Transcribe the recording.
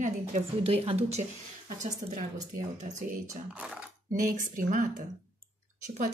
Dintre voi doi aduce această dragoste, ia uitați-o aici, neexprimată și poate.